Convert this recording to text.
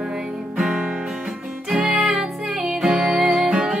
Dancing in the